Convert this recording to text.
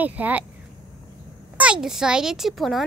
Hat, I decided to put on